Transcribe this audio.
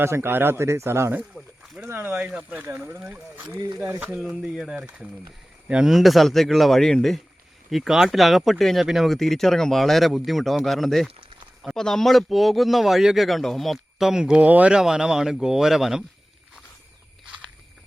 പ്രകാശം കാരാത്തൊരു സ്ഥലമാണ്. ഇവിടുന്നാണ് വഴി സെപ്പറേറ്റ് ആണ്. ഇവിടുന്ന് ഈ ഡയറക്ഷനിലുണ്ട്, ഈ ഡയറക്ഷനിലുണ്ട്. രണ്ട് സ്ഥലത്തേക്കുള്ള വഴിയുണ്ട്. ഈ കാട്ടിൽ അകപ്പെട്ട് കഴിഞ്ഞാൽ പിന്നെ നമുക്ക് തിരിച്ചിറങ്ങാൻ വളരെ ബുദ്ധിമുട്ടാവും. കാരണം ദേ അപ്പോൾ നമ്മൾ പോകുന്ന വഴിയൊക്കെ കണ്ടോ, മൊത്തം ഘോരവനമാണ്, ഘോരവനം.